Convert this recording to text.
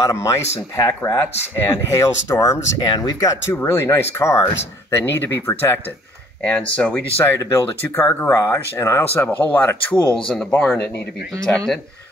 Lot of mice and pack rats and hailstorms, and we've got two really nice cars that need to be protected. And so we decided to build a two-car garage, and I also have a whole lot of tools in the barn that need to be protected.